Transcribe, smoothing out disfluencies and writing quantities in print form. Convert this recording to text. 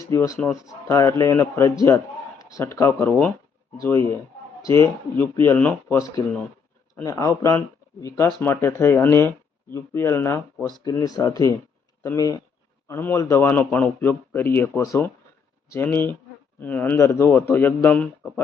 દિવસનો થાય એટલે એને ફરજિયાત છંટકાવ કરવો જોઈએ, જે યુપીએલનો ફોસ્કિલનો. અને આ ઉપરાંત વિકાસ માટે થઈ અને યુપીએલના ફોસ્કિલની સાથે તમે અણમોલ દવાનો પણ ઉપયોગ કરી શકો છો, જેની અંદર જુઓ તો એકદમ કપાસ.